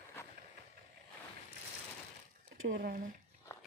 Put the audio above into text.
Tou ralo.